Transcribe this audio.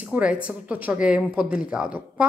Sicurezza tutto ciò che è un po' delicato. Qua.